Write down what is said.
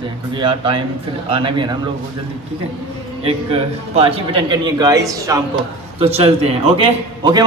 क्योंकि यार टाइम फिर आना भी है ना हम लोगों को जल्दी, ठीक है। एक पार्टी भी अटेंड करनी है गाइस शाम को, तो चलते हैं। Okay okay.